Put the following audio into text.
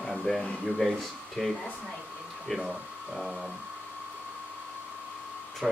And then you guys take, Last night in you know, try.